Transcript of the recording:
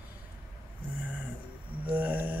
There.